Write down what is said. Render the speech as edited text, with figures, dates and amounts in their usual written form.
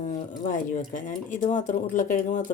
വാരി വെക്കാം. ഞാൻ ഇത് മാത്രം, ഉരുളക്കിഴങ്ങ് മാത്രം.